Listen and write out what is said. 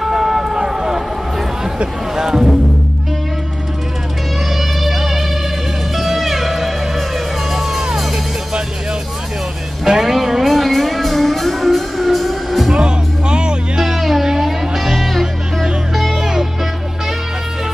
Somebody else killed it. Oh, yeah.